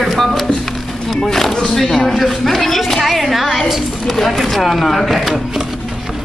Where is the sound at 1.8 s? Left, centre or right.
Centre.